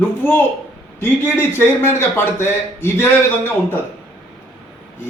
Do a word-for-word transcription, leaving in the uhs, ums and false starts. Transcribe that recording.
నువ్వు టీటీడీ చైర్మన్గా పడితే ఇదే విధంగా ఉంటుంది.